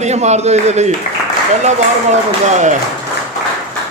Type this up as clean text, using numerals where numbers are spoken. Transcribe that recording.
مار دیو ایہدے لئی، پہلا باہر والا بندہ آیا۔